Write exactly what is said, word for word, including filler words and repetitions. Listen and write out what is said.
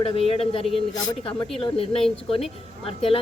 కూడా వేయడం జరిగింది. కాబట్టి కమిటీలో నిర్ణయించుకొని మరి తెలంగాణ.